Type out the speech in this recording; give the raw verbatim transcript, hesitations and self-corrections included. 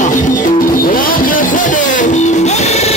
Oncle Fredo.